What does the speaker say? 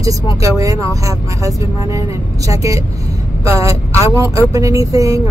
Just won't go in. I'll have my husband run in and check it, but I won't open anything.